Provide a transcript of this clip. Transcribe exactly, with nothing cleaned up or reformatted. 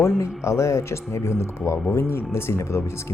Прикольний, але чесно, я б його не купував, бо мені не сильно подобається скін.